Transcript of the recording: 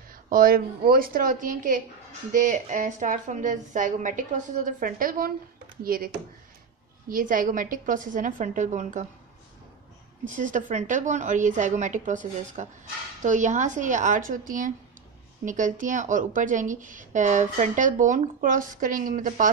और वो इस तरह होती हैं कि they start from the zygomatic process of the frontal bone। ये देखो, ये जाइगोमेटिक प्रोसेस है ना फ्रंटल बोन का, this is the frontal bone और ये जाइगोमेटिक प्रोसेस है इसका। तो यहाँ से ये आर्च होती हैं, निकलती हैं और ऊपर जाएंगी, फ्रंटल बोन को क्रॉस करेंगी, मतलब पास।